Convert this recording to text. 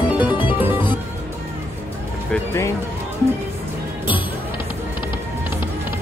15.